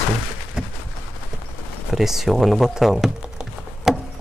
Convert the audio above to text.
Pressiona o botão.